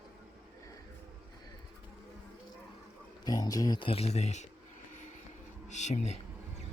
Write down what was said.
Bence yeterli değil. Şimdi.